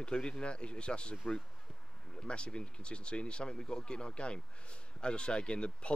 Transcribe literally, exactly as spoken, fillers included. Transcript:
Included in that, it's us as a group, massive inconsistency, and it's something we've got to get in our game. As I say again, the